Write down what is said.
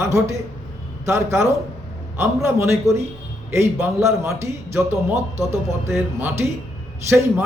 ঘটে। তার কারণ আমরা মনে করি এই বাংলার মাটি যত মত তত পথের মাটি, সেই।